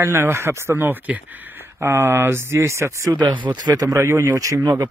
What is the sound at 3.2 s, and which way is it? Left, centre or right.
Speech, right.